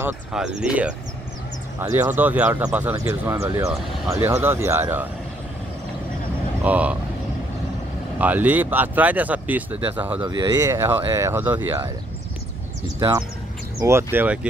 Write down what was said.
Ali, ó. Ali é rodoviária, tá passando aqueles ônibus ali, ó. Ali é rodoviária, ó. Ó. Ali, atrás dessa pista, dessa rodovia aí, é rodoviária. Então, o hotel aqui.